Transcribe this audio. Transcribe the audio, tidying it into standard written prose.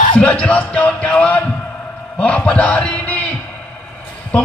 Sudah jelas kawan-kawan bahwa pada hari ini.